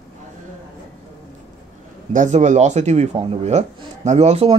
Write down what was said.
That's the velocity we found over here. Now we also want